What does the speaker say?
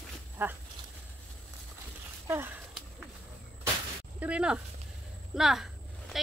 Ha. Iri no. Nah.